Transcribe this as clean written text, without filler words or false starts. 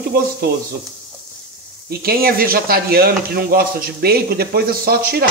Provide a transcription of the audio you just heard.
Gostoso. E quem é vegetariano, que não gosta de bacon, depois é só tirar.